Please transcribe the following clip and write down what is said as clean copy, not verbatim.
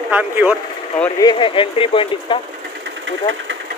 स्थान की ओर। और ये है एंट्री पॉइंट इसका उधर।